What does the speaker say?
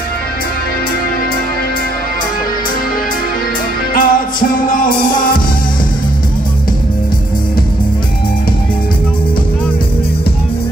I tell no lie.